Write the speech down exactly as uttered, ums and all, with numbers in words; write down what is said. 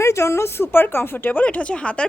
এর জন্য super comfortable. এটা হচ্ছে হাতার।